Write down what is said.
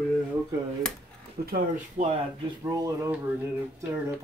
Yeah, okay. The tire's flat, just roll it over and then it'll tear it up.